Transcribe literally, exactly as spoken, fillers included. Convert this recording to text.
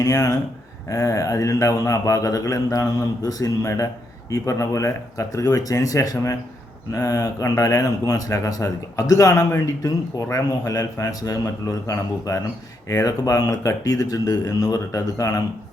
എങ്ങനെയാണ് അതിലുണ്ടാവുന്ന അപാകതകൾ എന്താണെന്ന് നമുക്ക് സിനിമയുടെ ഈ പറഞ്ഞ പോലെ കത്രിക വെച്ചതിന് ശേഷമേ കണ്ടാലേ നമുക്ക് മനസ്സിലാക്കാൻ സാധിക്കും. അത് കാണാൻ വേണ്ടിയിട്ടും കുറേ മോഹൻലാൽ ഫാൻസുകാരും മറ്റുള്ളവർ കാണാൻ പോകും. കാരണം ഏതൊക്കെ ഭാഗങ്ങൾ കട്ട് ചെയ്തിട്ടുണ്ട് എന്ന് പറഞ്ഞിട്ട് അത് കാണാൻ.